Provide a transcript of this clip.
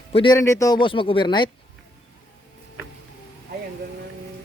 Pwede rin dito, boss, mag-overnight? Ay, hanggang.